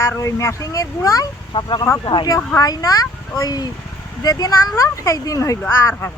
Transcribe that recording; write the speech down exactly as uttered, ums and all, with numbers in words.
আর ওই মেশিনের গুঁড়ায় সব রকম সব পিঠে হয় না, ওই যেদিন আনলাম সেই দিন হইলো, আর হবে।